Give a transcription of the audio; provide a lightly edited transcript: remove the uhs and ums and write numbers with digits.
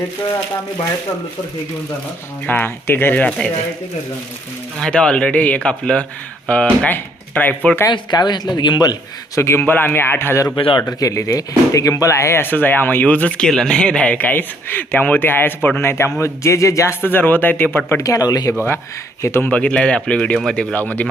एक आता आम्ही बाहेर चाललो तर हे घेऊन जाणार आणि हां, ते घरी राहता येते. ते आहे ते घरी जाणार. माहिती आहे ऑलरेडी एक आपलं काय ट्रायपोड, काय काय घेतलं, gimbal. So gimbal आम्ही 8000 रुपयाचं ऑर्डर केली. ते ते गिम्बल आहे असंच आहे, आम्हाला यूजच केलं नाही आहे काहीच, त्यामुळे ते आहेच पडून आहे. त्यामुळे जे जे जास्त जरूरत आहे ते पटपट घ्यायला लागलं. हे बघा, हे तुम्ही बघितलं आहे आपल्या व्हिडिओमध्ये, ब्लॉगमध्ये.